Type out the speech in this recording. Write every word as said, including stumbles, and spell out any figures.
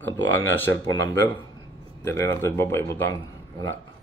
Ato ang uh, cellphone number. Dire na to baba ibutang. Wala.